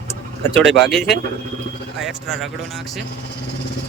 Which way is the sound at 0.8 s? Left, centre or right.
Centre.